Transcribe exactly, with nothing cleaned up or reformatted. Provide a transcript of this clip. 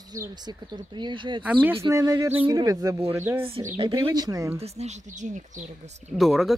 Сделали все, которые приезжают. А местные, наверное, не любят заборы, да? Непривычные им. Ты знаешь, это денег дорого стоит. Дорого.